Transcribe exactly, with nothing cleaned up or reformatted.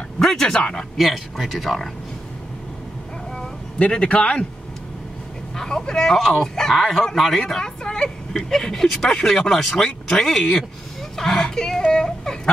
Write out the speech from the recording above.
Grinch's Honor. Yes, Grinch's Honor. Uh-oh. Did it decline? I hope it ain't. Uh-oh. I hope not either. Especially on a sweet tea. You trying to kill.